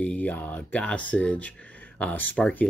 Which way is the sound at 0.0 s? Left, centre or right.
Centre.